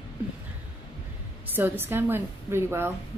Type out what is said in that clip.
So the scan went really well.